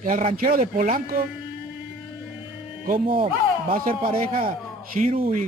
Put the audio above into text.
El ranchero de Polanco. ¿Cómo va a ser pareja Shiru y